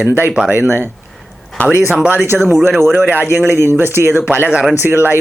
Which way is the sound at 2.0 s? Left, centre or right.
Right.